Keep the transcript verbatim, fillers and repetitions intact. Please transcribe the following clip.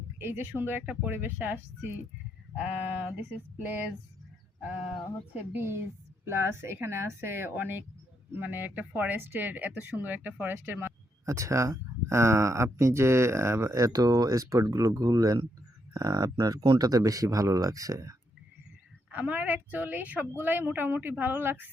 এই যে সুন্দর একটা পরিবেশে আসছি, this is place হচ্ছে বিচ, প্লাস এখানে আছে অনেক, মানে একটা ফরেস্টের, এত সুন্দর একটা ফরেস্টের। আচ্ছা, আহ, আপনি যে আহ, এত স্পটগুলো ঘুরলেন, আহ, আপনার কোনটাতে বেশি ভালো লাগছে? আমার অ্যাকচুয়ালি সবগুলাই মোটামুটি ভালো লাগছে।